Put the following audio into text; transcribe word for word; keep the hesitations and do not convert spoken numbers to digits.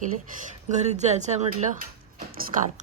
केले. घरीच जायचं आहे म्हटलं. स्कार्फ.